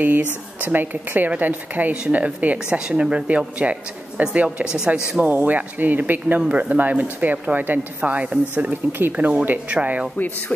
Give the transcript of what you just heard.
These to make a clear identification of the accession number of the object. As the objects are so small, we actually need a big number at the moment to be able to identify them so that we can keep an audit trail. We've switched